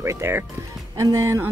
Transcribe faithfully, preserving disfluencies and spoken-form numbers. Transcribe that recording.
Right there. And then on